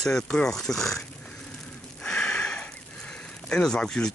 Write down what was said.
Prachtig. En dat wou ik jullie.